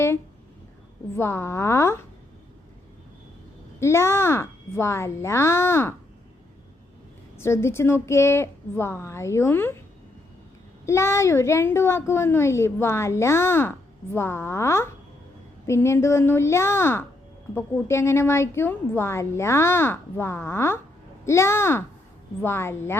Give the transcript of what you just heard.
വാ ല, വല. ശ്രദ്ധിച്ചു നോക്കിയേ, വായും ലായും രണ്ട് വാക്ക് വന്നു അതില്. വല, വാ, പിന്നെന്ത് വന്നു? ലാ. അപ്പൊ കൂട്ടി എങ്ങനെ വായിക്കും? വല, വാ, ല, വല.